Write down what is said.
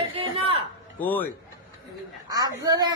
কই?